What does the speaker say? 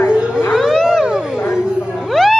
Woo! Woo!